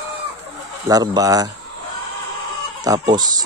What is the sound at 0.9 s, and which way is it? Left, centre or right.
Speech, centre.